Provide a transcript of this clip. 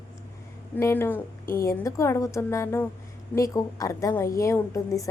నేను ఎందుకు అడుగుతున్నానో నీకు అర్థం అయ్యే ఉంటుంది.